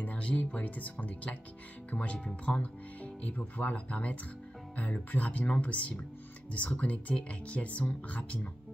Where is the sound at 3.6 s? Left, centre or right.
Left.